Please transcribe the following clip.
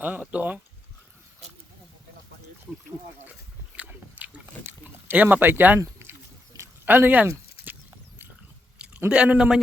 Ah, ito oh. Ayan, mapait yan. Ano yan? Hindi, ano naman.